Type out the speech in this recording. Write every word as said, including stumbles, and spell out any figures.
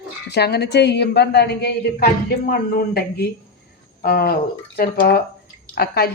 പക്ഷെ അങ്ങനെ ചെയ്യുമ്പോൾ എന്താണെങ്കിൽ അതിൽ കല്ലും മണ്ണും ഉണ്ടെങ്കിൽ ചിലപ്പോൾ ആ കല്ല്.